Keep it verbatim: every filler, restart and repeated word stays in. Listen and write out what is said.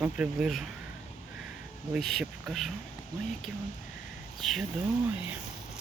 Вам приближу, ближче покажу. Ой, які вони чудові.